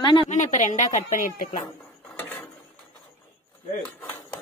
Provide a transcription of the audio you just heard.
லெமனை இப்போ ரெண்டாக கட் பண்ணி எடுத்துக்கலாம்.